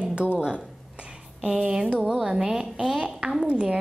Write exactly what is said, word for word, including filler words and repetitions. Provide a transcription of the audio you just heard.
Doula. É, doula, né, é a mulher.